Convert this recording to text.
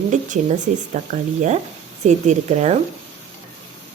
2 சின்ன சைஸ் தக்காளியை சேர்த்திருக்கிறேன்.